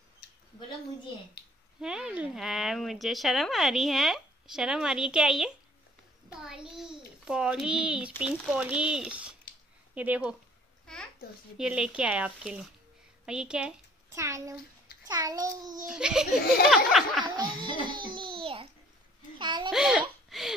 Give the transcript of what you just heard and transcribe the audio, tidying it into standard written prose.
बोलो मुझे है, मुझे शर्म आ रही है, शर्म आ रही है। क्या है ये? Polish, polish, pink polish. ये देखो, ये लेके आया आपके लिए। और ये क्या है? छाने ये।